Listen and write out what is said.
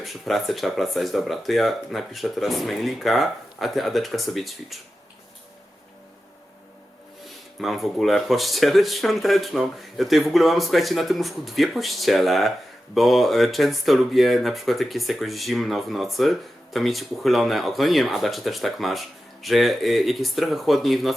Przy pracy trzeba pracować. Dobra, to ja napiszę teraz mailika, a ty, Adeczka, sobie ćwicz. Mam w ogóle pościel świąteczną. Ja tutaj w ogóle mam, słuchajcie, na tym łóżku dwie pościele, bo często lubię, na przykład jak jest jakoś zimno w nocy, to mieć uchylone okno. Nie wiem, Ada, czy też tak masz, że jak jest trochę chłodniej w nocy,